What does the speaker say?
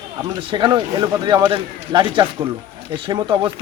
আমাদের সেখানেও এলোপাতাড়ি আমাদের লাঠি চার্জ করলো। সে মতো অবস্থা।